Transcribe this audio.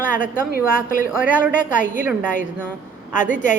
അടക്കം യുവാക്കളിൽ ഒരാളുടെ കയ്യിലുണ്ടായിരുന്നു. അത്.